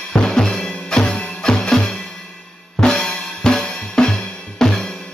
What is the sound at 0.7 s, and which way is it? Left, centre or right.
Music, centre.